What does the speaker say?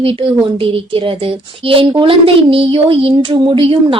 விட்டு கொண்டிருக்கிறது. என் குழந்தை, நீயோ இன்று முடியும்.